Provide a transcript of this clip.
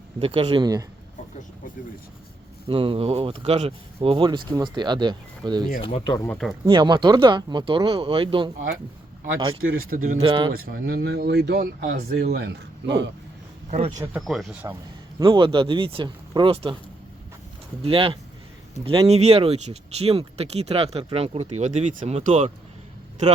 Докажи мені. Покажи, подивись. Ну, от каже, Лаволівські мости. А де? Подивіться. Ні, мотор, мотор. Ні, мотор, да. Мотор Лайдон. А498. Ну, не Лейдон, а Зейленг. Ну, короче, такой же самый. Ну от, да, дивіться, просто для неверуючих, чим такий трактор прям крутий. От дивіться, мотор.